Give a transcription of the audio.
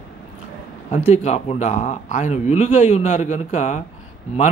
అంతేకాకుండా ఆయన వెలుగై ఉన్నారు కనుక.